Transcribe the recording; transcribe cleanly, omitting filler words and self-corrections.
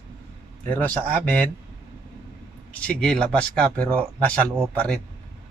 Pero sa amin, sige, labas ka pero nasa loob pa rin.